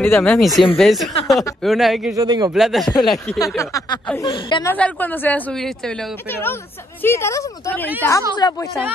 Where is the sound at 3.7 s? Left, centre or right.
Centre.